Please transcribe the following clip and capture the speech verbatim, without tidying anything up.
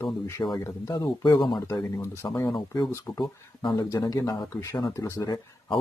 ಒಂದು ವಿಷಯವಾಗಿರೋದ್ರಿಂದ ಅದು ಉಪಯೋಗ ಮಾಡ್ತಾ ಇದ್ದೀನಿ. ಒಂದು ಸಮಯವನ್ನು ಉಪಯೋಗಿಸ್ಬಿಟ್ಟು ನಾಲ್ಕು ಜನಕ್ಕೆ ನಾಲ್ಕು ವಿಷಯನ ತಿಳಿಸಿದ್ರೆ.